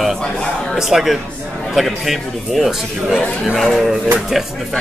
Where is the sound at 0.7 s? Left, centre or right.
Centre.